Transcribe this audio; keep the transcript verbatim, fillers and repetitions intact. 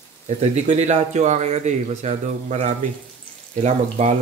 Ito, hindi ko nilahat yung aking ano eh. Masyadong marami. Kailangan magbalance.